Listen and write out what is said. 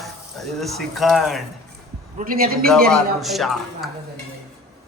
હજી તો શ્રીખંડ. રોટલી બે ગવારનું શાક.